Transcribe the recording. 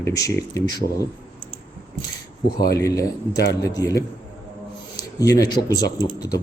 Bir şey eklemiş olalım. Bu haliyle derle diyelim. Yine çok uzak noktada.